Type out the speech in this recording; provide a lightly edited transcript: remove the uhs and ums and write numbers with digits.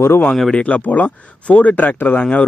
வரும். வாங்க வீடியோக்கெல்லாம் போகலாம். ஃபோர்டு டிராக்டர் தாங்க. ஒரு